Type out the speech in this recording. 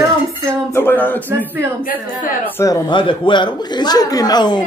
السيروم. لا لا، ال sérum. السيروم هذاك واعر، ما كاينش كاين معاهم.